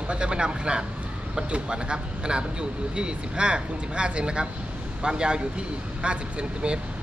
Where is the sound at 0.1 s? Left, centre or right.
Right.